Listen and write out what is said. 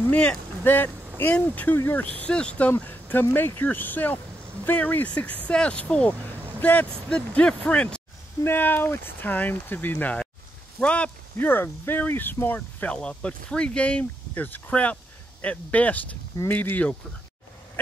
That into your system to make yourself very successful. That's the difference. Now it's time to be nice. Rob, you're a very smart fella, but free game is crap, at best mediocre.